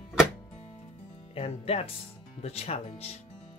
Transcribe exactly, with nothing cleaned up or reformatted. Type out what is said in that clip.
And that's the challenge.